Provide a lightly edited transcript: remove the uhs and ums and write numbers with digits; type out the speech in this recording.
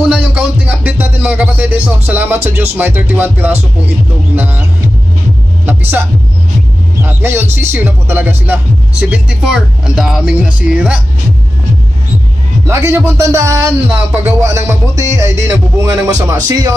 Una yung counting update natin mga kapatid ito. Salamat sa Diyos, may 31 piraso pong itlog na napisa. At ngayon, sisiw na po talaga sila. 74. Ang daming nasira. Lagi niyo pong tandaan na ang paggawa ng mabuti ay di nagbubunga ng masama. See you.